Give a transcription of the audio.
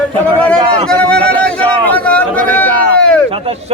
2700।